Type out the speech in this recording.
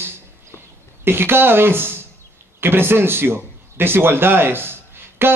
Es que cada vez que presencio desigualdades, cada